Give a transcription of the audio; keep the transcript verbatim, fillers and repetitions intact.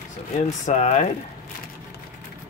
So inside,